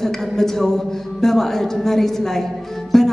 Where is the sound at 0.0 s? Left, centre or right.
Centre.